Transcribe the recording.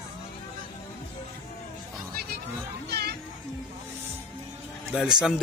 Dahil Sunday.